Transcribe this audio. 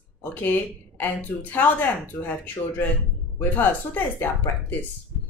okay, and to tell them to have children with her. So that is their practice.